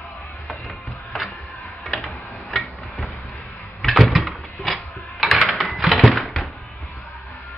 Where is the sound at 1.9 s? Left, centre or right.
Centre.